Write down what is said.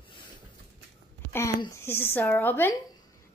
And this is our oven.